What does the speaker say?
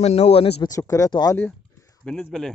ان هو نسبة سكرياته عالية. بالنسبة.